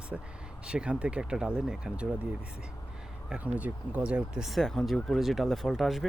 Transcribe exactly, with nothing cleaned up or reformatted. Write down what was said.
আছে, সেখান থেকে একটা ডাল এনে এখানে জোড়া দিয়ে দিছি। এখন ওই যে গজায় উঠতেছে, এখন যে উপরে যে ডালে ফলটা আসবে।